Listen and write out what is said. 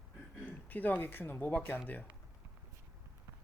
P 더하기 Q는 뭐밖에 안 돼요?